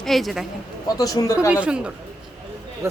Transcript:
এই যে দেখেন, কত সুন্দর, খুবই সুন্দর।